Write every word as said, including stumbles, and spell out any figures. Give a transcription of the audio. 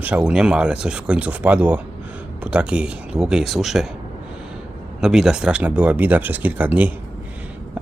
Szału nie ma, ale coś w końcu wpadło po takiej długiej suszy. No bida straszna była bida przez kilka dni.